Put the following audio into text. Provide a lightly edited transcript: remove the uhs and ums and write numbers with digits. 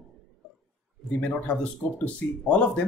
We may not have the scope to see all of them.